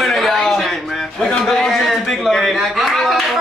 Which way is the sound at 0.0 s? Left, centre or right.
Centre.